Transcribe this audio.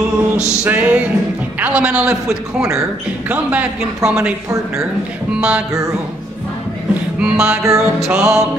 Say, Allemande left with corner, come back and promenade partner, my girl, talk.